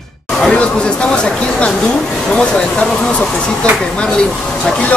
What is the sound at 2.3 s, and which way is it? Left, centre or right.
Speech, centre.